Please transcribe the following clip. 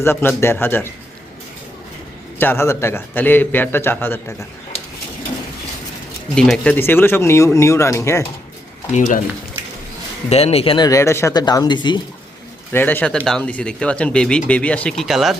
আপনার 1500, 4000 টাকা। তাহলে এই পেয়ারটা 4000 টাকা। ডিম একটা দিছি, এগুলো সব new new running, হ্যাঁ, নিউ রানিং। দেন এখানে রেডের সাথে ডান দিছি, রেডের সাথে ডান দিছি, দেখতে পাচ্ছেন বেবি, বেবি আসে কি কালার?